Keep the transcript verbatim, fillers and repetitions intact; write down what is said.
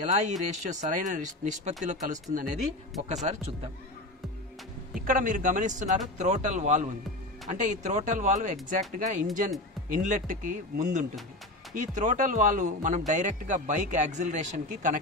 ఎలా ఈ రేషియో సరైన నిష్పత్తిలో కలుస్తుంది అనేది ఒక్కసారి చూద్దాం. ఇక్కడ మీరు గమనిస్తున్నారు త్రోటల్ వాల్వ్ ఉంది. అంటే ఈ త్రోటల్ వాల్వ్ ఎగ్జాక్ట్గా ఇంజన్ ఇన్లెట్కి ముందుంటుంది. ఈ త్రోటల్ వాల్వ్ మనం డైరెక్ట్గా బైక్ యాక్సిలరేషన్కి కనెక్ట్.